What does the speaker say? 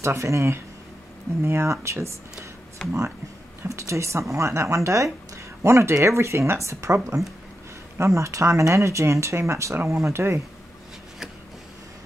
Stuff in here, in the arches. So I might have to do something like that one day. I want to do everything, that's the problem. Not enough time and energy and too much that I want to do.